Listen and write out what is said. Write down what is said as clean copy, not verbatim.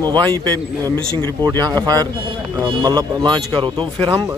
वहीं पे missing report या FIR मतलब लॉन्च करो। तो फिर हम।